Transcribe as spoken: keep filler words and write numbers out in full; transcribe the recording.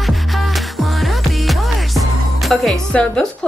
I wanna be yours. Okay, so those clothes